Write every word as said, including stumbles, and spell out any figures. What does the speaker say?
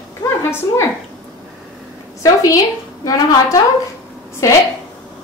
Come on, have some more. Sophie, you want a hot dog? Sit.